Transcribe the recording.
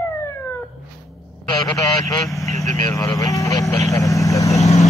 Arkada ağaç var, çizdirmeyelim arabayı. Murat Başkanım dikkatli.